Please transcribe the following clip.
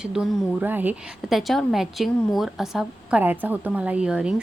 दोन मोर आहे, तर त्याच्यावर मॅचिंग मोर असा करायचा होतं मला इयरिंग्स.